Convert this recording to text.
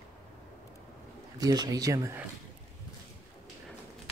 Wieża, idziemy.